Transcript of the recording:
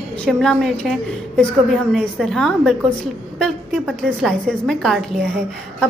शिमला मिर्च है, इसको भी हमने इस तरह बिल्कुल पतले पतले स्लाइसेस में काट लिया है। अब।